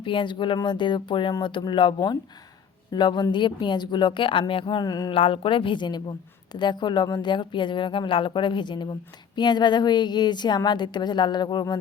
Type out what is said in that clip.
পেঁয়াজগুলোর মধ্যে পরিমাণ মতো লবণ দিয়ে পেঁয়াজগুলোকে আমি এখন লাল করে ভেজে নেব। তো দেখো লবণ দিয়ে এখন পেঁয়াজগুলোকে আমি লাল করে ভেজে নেব। পেঁয়াজ ভাজা হয়ে গিয়েছে আমার, দেখতে পাচ্ছি লাল লাল করে।